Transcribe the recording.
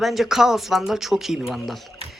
Bence Chaos Vandal çok iyi bir Vandal.